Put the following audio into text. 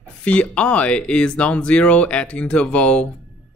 Phi I is non-zero at interval.